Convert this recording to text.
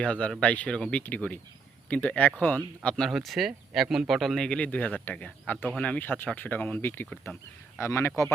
2000, 2200 এরকম বিক্রি করি। কিন্তু এখন আপনার হচ্ছে এক মণ পটল নিয়ে গেলে 2000 টাকা, আর তখন আমি 700-800 টাকা মণ বিক্রি করতাম। আর মানে কপাল।